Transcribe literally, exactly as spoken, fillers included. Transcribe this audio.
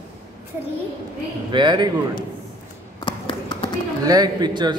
Three. Very good. લે એક picture.